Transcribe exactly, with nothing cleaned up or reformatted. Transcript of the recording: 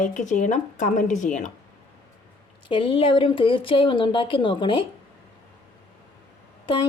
Like ചെയ്യണം, comment ചെയ്യണം. എല്ലാവരും തീർച്ചയായും ഒന്നുണ്ടാക്കി നോക്കണേ. Thank.